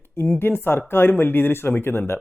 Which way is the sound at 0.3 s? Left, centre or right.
Left.